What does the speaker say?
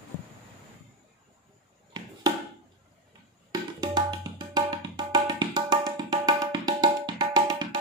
(no speech)